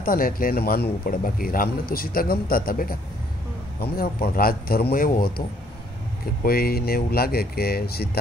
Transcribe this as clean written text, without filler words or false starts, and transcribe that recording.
હતા ને એટલે એને માનવું પડે. બાકી રામને તો સીતા ગમતા હતા બેટા, સમજાવ. પણ રાજધર્મ એવો હતો કે કોઈને એવું લાગે કે સીતા.